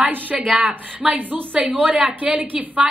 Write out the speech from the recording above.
Vai chegar, mas o Senhor é aquele que faz.